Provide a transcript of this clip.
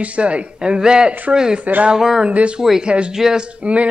Say. And that truth that I learned this week has just ministered.